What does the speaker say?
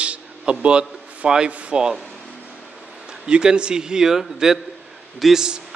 about 5 volt. You can see here that this